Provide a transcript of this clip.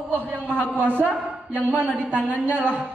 Allah yang Maha Kuasa, yang mana di tangannya lah.